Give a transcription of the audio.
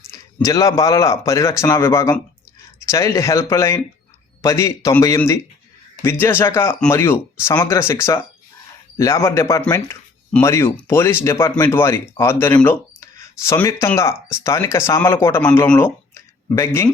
జిల్లా బాలల పరిరక్షణ విభాగం, child help line 1098, విద్యాశాఖ మరియు సమగ్ర శిక్ష, లేబర్ డిపార్ట్మెంట్ మరియు పోలీస్ డిపార్ట్మెంట్ వారి ఆధ్వర్యంలో సంయుక్తంగా స్థానిక సామర్లకోట మండలంలో బెగ్గింగ్.